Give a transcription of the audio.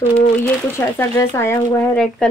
तो ये कुछ ऐसा ड्रेस आया हुआ है रेड कलर।